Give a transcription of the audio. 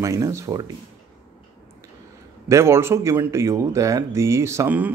Minus 4d. They have also given to you that the sum